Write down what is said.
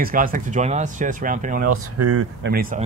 Thanks guys, thanks for joining us. Share this around for anyone else who maybe needs to own.